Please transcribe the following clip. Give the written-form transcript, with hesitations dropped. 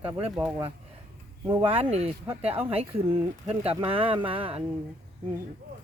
ก็บ่ได้บอกว่า เมื่อวานนี่เพราะแต่เอาไหขึ้นเพิ่นก็มาอัน